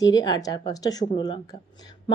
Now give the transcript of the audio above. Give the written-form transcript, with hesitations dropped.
জিরে আর 4-5টা শুকনো লঙ্কা।